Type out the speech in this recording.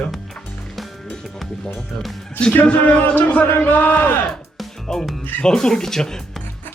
이렇게 갖고 있다가 지켜줘요, 총사령관! 아우, 마음 소름 끼쳐.